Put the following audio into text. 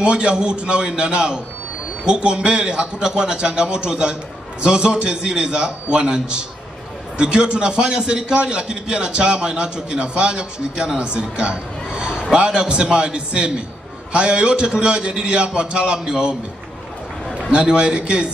Umoja huu tunaoenda nao huko mbele hakutakuwa na changamoto zozote zile za wananchi, tukiwa tunafanya serikali, lakini pia na chama inacho kinafanya kushirikiana na serikali. Baada ya kusema hayo, niseme hayo yote tuliyojadili hapa, wataalamu ni waombe na niwaelekeze.